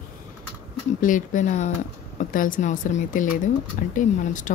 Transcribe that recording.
Plate పైన ఒత్తాల్సిన అవసరం అయితే లేదు. అంటే మనం స్టవ్.